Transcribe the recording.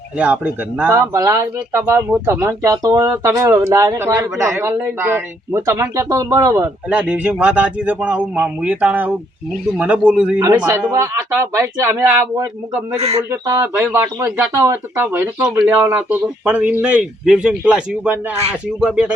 એટલે આપણે ઘરના પણ ભલા આદમી, તમારે હું તમને કહેતો હોય તો તમે ડાયરેક્ટ તમે direct લઈ લીધો. હું તમને કહેતો હોય બરોબર. એટલે આ દેવસિંહ વાત સાચી છે, પણ આવું મુએ તાણે આવું હું તું મને બોલું છું એમાં અમે સાહેબ, આ તમારા ભાઈ છે, અમે આ બોલ હું ગમે તે બોલતો, તમારા ભાઈ વાટમાં જતા હોય તો તમારા ભાઈને તો લેવાના હતો તો. પણ એમ નહીં દેવસિંહ, પેલા શિવબા ને આ શિવબા બેઠા.